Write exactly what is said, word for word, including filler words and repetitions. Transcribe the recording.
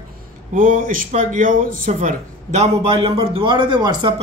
و شپږ یو صفر. دا موبایل نمبر دواړه د واتساپ.